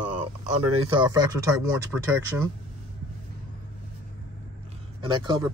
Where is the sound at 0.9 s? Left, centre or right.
Centre.